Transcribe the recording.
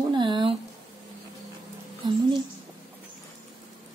Nào. Làm đi.